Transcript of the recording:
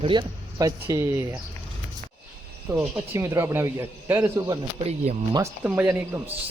થોડી વાર પછી. તો પછી મિત્રો, આપણે આવી ગયા ટેરેસ ઉપર ને પડી ગયા મસ્ત મજાની એકદમ.